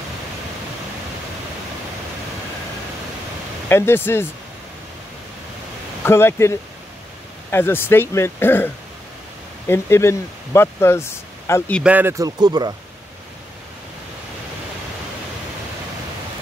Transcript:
And this is collected as a statement in Ibn Battah's Al-Ibanat al-Kubra.